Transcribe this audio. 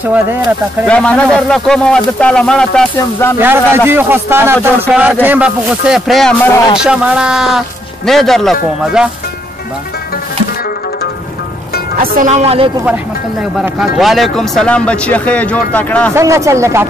وده راته کړې. بیا ما نه درله کومه وه، د تاله مړه تاسې هم ځان یار غږی خو ستا نه تر شوار ټیم به په غوسه پرې مړه. ورک شه مړه، نه درله کومه ځه. السلام علیکم ورحمت الله وبرکاته. وعلیکم سلام بچیه، ښه یې جوړ تکړه؟ څنګه چل دی کاکا؟